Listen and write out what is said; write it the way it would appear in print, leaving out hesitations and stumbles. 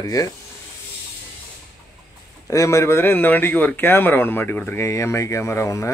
இருக்குது. அதே மாதிரி பார்த்தீங்கன்னா இந்த வண்டிக்கு ஒரு கேமரா ஒன்று மாட்டி கொடுத்துருக்கேன், இஎம்ஐ கேமரா ஒன்று.